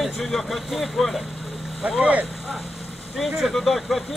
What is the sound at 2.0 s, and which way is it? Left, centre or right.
Speech, right.